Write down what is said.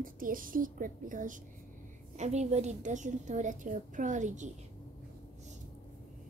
A secret because everybody doesn't know that you're a prodigy.